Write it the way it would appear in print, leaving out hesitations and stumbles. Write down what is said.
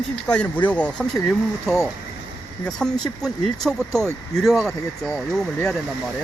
30까지는 무료고 31분부터, 그러니까 30분 1초부터 유료화가 되겠죠. 요금을 내야 된단 말이에요.